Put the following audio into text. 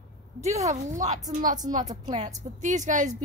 Do have lots and lots and lots of plants, but these guys